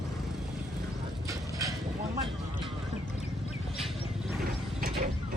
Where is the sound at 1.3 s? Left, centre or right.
Centre.